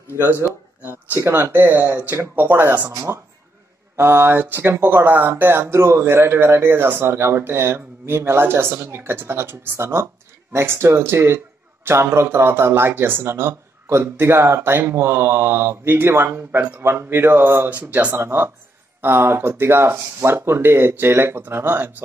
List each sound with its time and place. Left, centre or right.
1.1 s speech: right
3.1 s speech: right
17.6 s speech: right